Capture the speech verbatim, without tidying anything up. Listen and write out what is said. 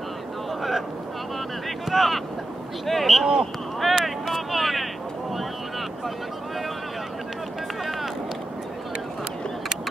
Hei! Hei, come on!